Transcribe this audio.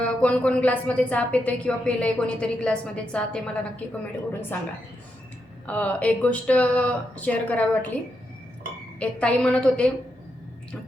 कोण कोण ग्लासमध्ये चहा पितंय किंवा पेलंय कोणीतरी ग्लासमध्ये चहा, ते मला नक्की कमेंट करून सांगा. एक गोष्ट शेअर करावी वाटली. एक ताई म्हणत होते.